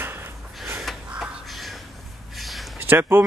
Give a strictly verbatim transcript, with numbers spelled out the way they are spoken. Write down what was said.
Jeszcze pół.